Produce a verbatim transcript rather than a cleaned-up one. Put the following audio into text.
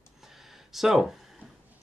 So,